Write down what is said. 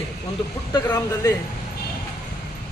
ಒಂದು ಪುಟ್ಟ ಗ್ರಾಮದಲ್ಲಿ.